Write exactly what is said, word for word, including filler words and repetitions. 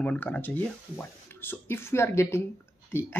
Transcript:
One करना चाहिए one. So if we are getting the.